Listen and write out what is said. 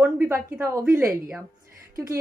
भी बाकी था वो भी ले लिया, क्योंकि।